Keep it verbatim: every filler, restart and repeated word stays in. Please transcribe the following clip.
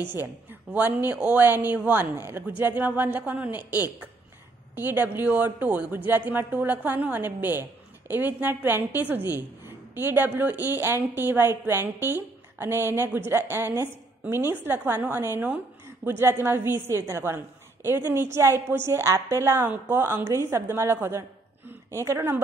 છે. વનની O N E one, એટલે ગુજરાતીમાં વન લખવાનું અને એક. T W O two, ગુજરાતીમાં ટુ લખવાનું અને બે. એવી રીતના ટ્વેન્ટી સુધી T W E N T Y twenty અને એને ગુજરા એને મિનિંગ્સ લખવાનું અને એનું ગુજરાતીમાં વીસ, એ રીતના લખવાનું. એવી રીતે નીચે આપ્યું છે, આપેલા અંકો અંગ્રેજી શબ્દમાં લખો. તો અહીંયા કેટલો નંબર?